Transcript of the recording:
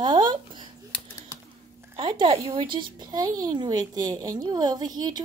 I thought you were just playing with it, and you over here.